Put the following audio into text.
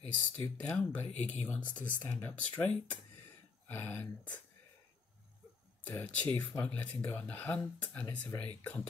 They stoop down, but Iggi wants to stand up straight, and the chief won't let him go on the hunt, and it's a very